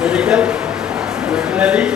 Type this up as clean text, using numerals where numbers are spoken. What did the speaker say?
Medical, veterinary.